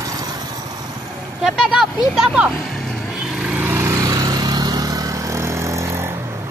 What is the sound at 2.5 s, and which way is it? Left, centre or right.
Vehicle, centre.